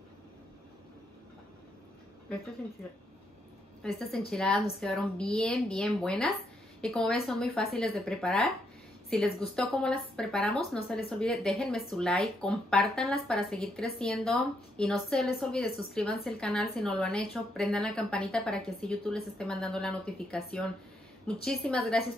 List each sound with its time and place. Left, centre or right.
4.3 s speech: centre